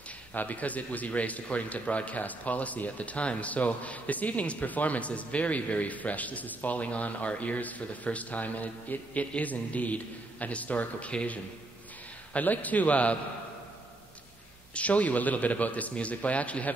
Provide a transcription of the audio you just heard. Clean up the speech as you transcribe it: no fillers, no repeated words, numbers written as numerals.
because it was erased according to broadcast policy at the time. So this evening's performance is very, very fresh. This is falling on our ears for the first time, and it is indeed an historic occasion. I'd like to show you a little bit about this music by actually having